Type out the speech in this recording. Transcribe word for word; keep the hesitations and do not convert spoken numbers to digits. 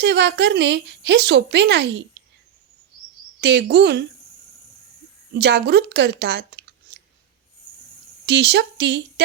सेवा करणे हे सोपे नाही. ते गुण जागृत करतात. ती शक्ती.